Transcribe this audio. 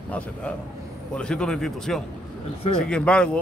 No hace nada. Por decirte una institución. Sin embargo,